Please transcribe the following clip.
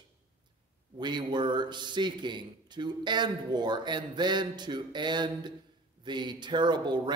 We were seeking to end war and then to end the terrible